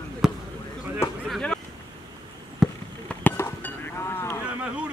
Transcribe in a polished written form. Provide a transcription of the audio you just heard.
Más duro.